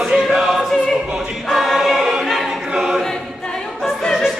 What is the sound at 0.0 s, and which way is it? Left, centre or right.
Choir, centre.